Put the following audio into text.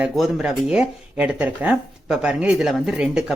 கோதுமை ரவையே எடுத்திருக்கேன். இப்போ பாருங்க, இதில் வந்து 2 கப்.